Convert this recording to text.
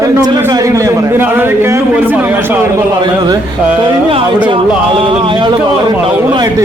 ചില കാര്യങ്ങൾ ഞാൻ പറയാം. എന്തിനാണ് എന്ന് പോലും അറിയാത്ത ആളുകൾ പറയുന്നത് കഴിഞ്ഞ അവിടെയുള്ള ആളുകൾ അയാൾ വളരെ ഡൗൺ ആയിട്ട്.